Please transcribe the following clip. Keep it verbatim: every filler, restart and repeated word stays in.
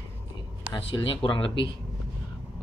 Hasilnya kurang lebih.